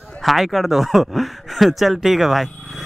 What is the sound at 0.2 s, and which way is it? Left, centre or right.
Speech, centre.